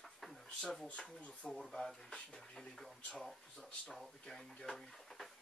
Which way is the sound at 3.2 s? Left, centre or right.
Centre.